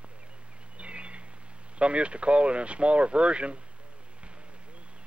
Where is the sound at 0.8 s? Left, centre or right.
Right.